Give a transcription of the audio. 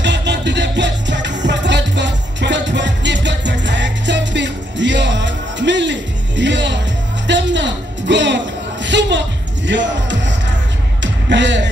Man du dee paj paj paj paj paj ñi paj paj champi yoo mili yoo dem na go suma. Yeah.